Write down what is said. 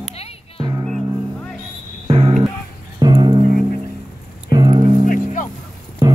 There you go.